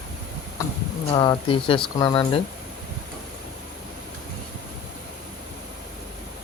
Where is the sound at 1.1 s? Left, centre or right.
Left.